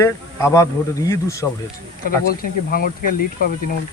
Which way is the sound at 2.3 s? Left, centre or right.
Left.